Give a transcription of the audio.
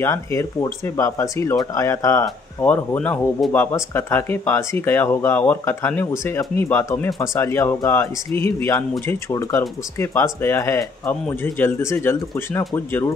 Viaan airport से वापस ही लौट आया था और हो ना हो वो वापस कथा के पास ही गया होगा और कथा ने उसे अपनी बातों में फंसा लिया होगा, इसलिए ही वियान मुझे छोड़कर उसके पास गया है। अब मुझे जल्द से जल्द कुछ ना कुछ जरूर।